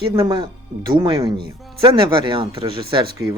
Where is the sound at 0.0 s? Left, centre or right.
Right.